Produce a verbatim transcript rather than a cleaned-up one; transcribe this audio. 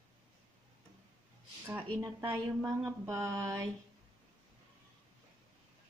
Kain na tayo mga bay.